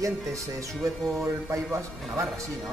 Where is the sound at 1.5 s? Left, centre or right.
Right.